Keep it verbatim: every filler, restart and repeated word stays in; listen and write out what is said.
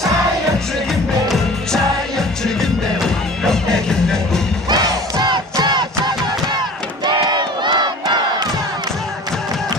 자이언츠 김대우, 자이언츠 김대우, 롯데 김대우.